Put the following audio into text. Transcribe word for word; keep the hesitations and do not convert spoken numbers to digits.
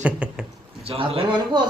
ଆପଣମାନଙ୍କୁ।